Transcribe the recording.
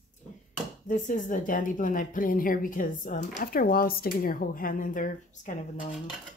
This is the Dandy Blend I put in here because after a while, sticking your whole hand in there is kind of annoying.